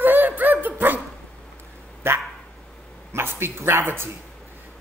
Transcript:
That must be gravity.